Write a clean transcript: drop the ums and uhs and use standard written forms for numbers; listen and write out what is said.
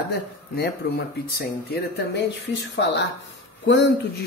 Né, para uma pizza inteira. Também é difícil falar quanto de